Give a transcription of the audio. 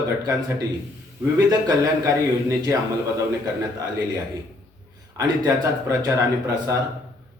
घटकांसाठी विविध कल्याणकारी योजनेची अंमलबजावणी करण्यात आलेली आहे आणि त्याचाच प्रचार आणि प्रसार.